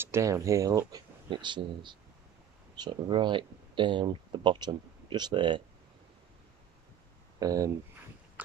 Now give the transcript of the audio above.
Down here, look, it's sort of right down the bottom, just there.